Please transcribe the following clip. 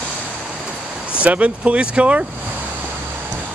Seventh police car.